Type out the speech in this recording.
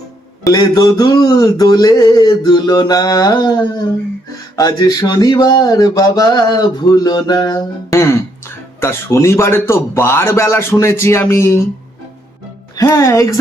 দোলে দোদুল দোলে দুলো না, আজ শনিবার বাবা ভুলো না। তা শনিবারে তো বার বেলা শুনেছি আমি। হ্যাঁ।